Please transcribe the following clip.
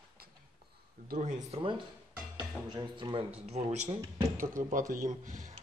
Другий інструмент, це вже інструмент дворучний, тобто клепати їм.